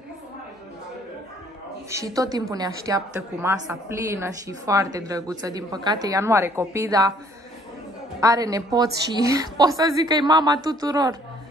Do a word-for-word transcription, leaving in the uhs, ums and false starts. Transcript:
Și tot timpul ne așteaptă cu masa plină și foarte drăguță. Din păcate, ea nu are copii, dar are nepoți și pot să zic că e mama tuturor.